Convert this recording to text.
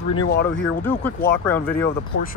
Renew Auto here. We'll do a quick walk around video of the Porsche.